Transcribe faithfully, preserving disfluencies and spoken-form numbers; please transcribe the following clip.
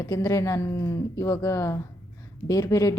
ಯಾಕೆಂದರೆ ನಾನು ಇವಾಗ ಬೇರೆ ಬೇರೆ.